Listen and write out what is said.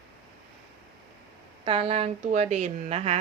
ตารางตัวเด่นนะคะ